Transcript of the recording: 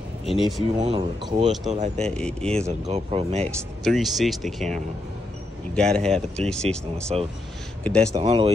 And if you want to record stuff like that, it is a GoPro Max 360 camera. You gotta have the 360 one. So, 'cause that's the only way.